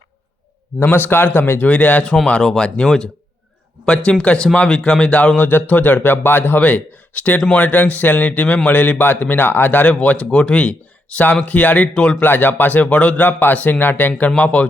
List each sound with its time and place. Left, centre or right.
0.8 s speech: left
5.5 s speech: left
12.2 s speech: left